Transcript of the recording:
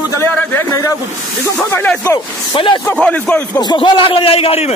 चले आ रहे, देख नहीं रहे कुछ। इसको खोल पहले, इसको पहले इसको खोल, इसको इसको खोल, आग लग जाएगी गाड़ी में।